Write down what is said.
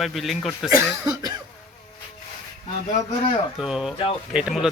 Building করতেছে। তো এটা মূলত।